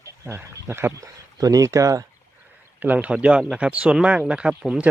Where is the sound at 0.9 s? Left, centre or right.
Right.